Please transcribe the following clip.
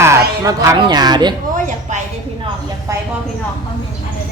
มาถังหญ้าเด้ โอ้ยอยากไปเด้พี่น้องอยากไปบ่พี่น้องคอมเมนต์มาเด้